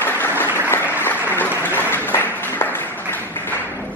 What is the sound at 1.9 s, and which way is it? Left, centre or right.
Applause, left.